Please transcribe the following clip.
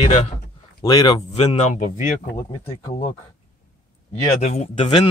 Later VIN number vehicle. Let me take a look. Yeah, the VIN